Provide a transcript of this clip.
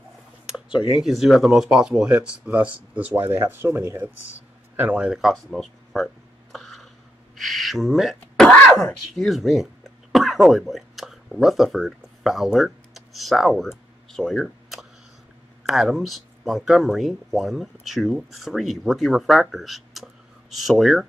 So Yankees do have the most possible hits, thus this is why they have so many hits and why they cost the most part. Schmidt, excuse me. Oh boy. Rutherford, Fowler, Sauer, Sawyer, Adams, Montgomery, 1, 2, 3. Rookie refractors. Sawyer,